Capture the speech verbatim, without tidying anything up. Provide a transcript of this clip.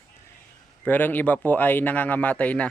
Pero yung iba po ay nangangamatay na.